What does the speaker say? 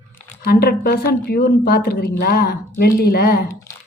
100% பியூர்னு பார்த்துருக்குறீங்களா வெள்ளியில்?